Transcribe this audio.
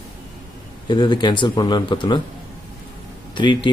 எது எது கேன்சல் பண்ணலான்னு பார்த்தோன்னா 3t.